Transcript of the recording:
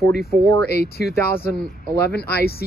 44, a 2011 IC.